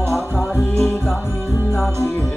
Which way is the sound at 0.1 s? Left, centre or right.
Centre.